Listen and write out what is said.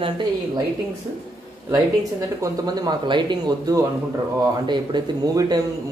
అంటే ఈ లైటింగ్స్ ఏంటంటే కొంతమంది మాకు లైటింగ్ వద్దు అనుకుంటారు. అంటే ఎప్పుడైతే మూవీ టైం.